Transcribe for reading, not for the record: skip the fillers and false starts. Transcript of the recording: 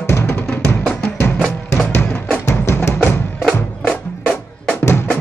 (no speech)